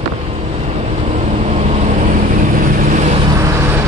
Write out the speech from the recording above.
(no speech)